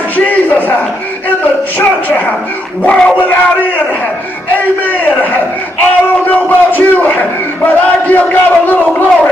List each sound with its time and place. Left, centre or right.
0.1 s a sound: left
2.8 s speech: centre
5.2 s a man's voice: left